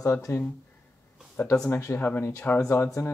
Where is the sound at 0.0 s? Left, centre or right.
Left.